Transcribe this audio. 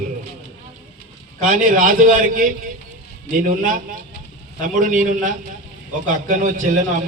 కానీ రాజుగారికి నేనున్నా, తమ్ముడు నేనున్నా, ఒక అక్కను చెల్లెను అమ్మ.